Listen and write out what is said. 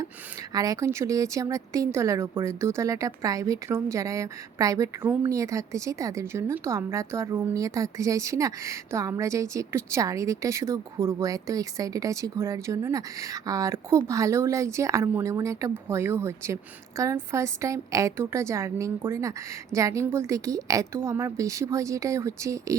আর এখন চলে যাচ্ছি আমরা তিনতলার ওপরে। দোতলাটা প্রাইভেট রুম, যারা প্রাইভেট রুম নিয়ে থাকতে চাই তাদের জন্য। তো আমরা তো আর রুম নিয়ে থাকতে চাইছি না, তো আমরা চাইছি একটু চারিদিকটা শুধু ঘুরবো। এত এক্সাইটেড আছি ঘোরার জন্য না, আর খুব ভালোও লাগছে, আর মনে মনে একটা ভয়ও হচ্ছে, কারণ ফার্স্ট টাইম এতটা জার্নিং করে না, জার্নিং বলতে কি এত আমার বেশি ভয় যেটা হচ্ছে এই।